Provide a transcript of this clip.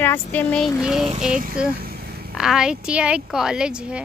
रास्ते में ये एक ITI college है।